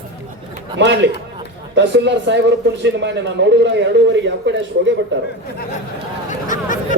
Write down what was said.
ಮಾಡ್ಲಿ. ತಹಸೀಲ್ದಾರ್ ಸಾಹೇಬರು ಕುನ್ಸಿನ ಮಾಡಿ ನಾನು ನೋಡಿದ್ರ 2:30 ಯಾವ ಕಡೆ ಅಷ್ಟು ಹೋಗೇ ಬಿಟ್ಟಾರ.